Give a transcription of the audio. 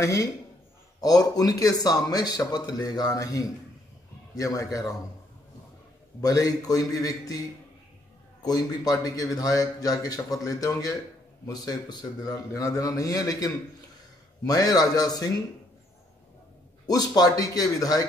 नहीं और उनके सामने शपथ लेगा नहीं, ये मैं कह रहा हूं। भले ही कोई भी व्यक्ति, कोई भी पार्टी के विधायक जाके शपथ लेते होंगे, मुझसे कुछ लेना देना नहीं है, लेकिन मैं राजा सिंह उस पार्टी के विधायक।